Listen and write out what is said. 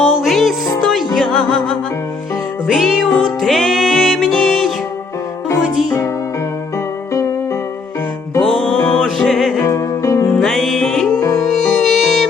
Коли стояли у темній воді. Боже, на.